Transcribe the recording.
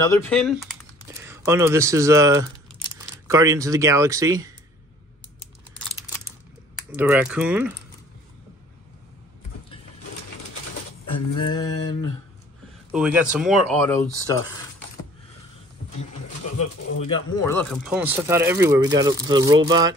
Another pin. Oh no, this is Guardians of the Galaxy. The raccoon. And then, oh, we got some more auto stuff. Look, we got more. Look, I'm pulling stuff out of everywhere. We got the robot.